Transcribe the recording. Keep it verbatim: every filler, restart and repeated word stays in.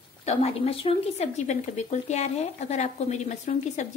तो हमारी मशरूम की सब्जी बनकर बिल्कुल तैयार है। अगर आपको मेरी मशरूम की सब्जी।